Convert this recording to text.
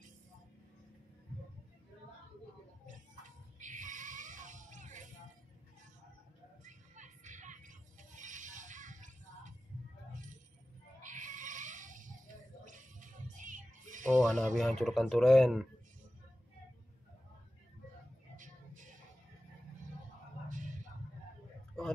Oh, Hanabi hancurkan turen.